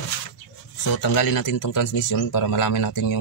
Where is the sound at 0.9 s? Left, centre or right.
Left.